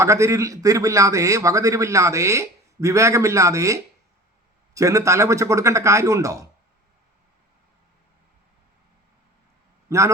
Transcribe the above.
വകതിരിവില്ലാതെ വിവേകമില്ലാതെ ചെന്ന് തല വെച്ച് കൊടുക്കേണ്ട കാര്യമുണ്ടോ? ഞാൻ